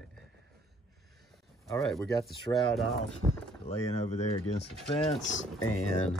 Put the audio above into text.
All right, we got the shroud off, laying over there against the fence, and